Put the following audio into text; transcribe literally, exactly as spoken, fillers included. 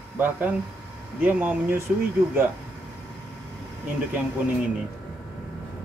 Bahkan dia mau menyusui juga induk yang kuning ini.